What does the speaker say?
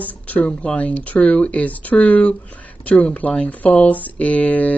True implying true is true. True implying false is